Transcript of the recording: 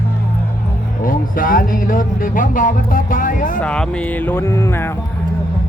องศานี่ลุ้นด้วยความบอกกันต่อไปครับ สามีลุ้นนะครับ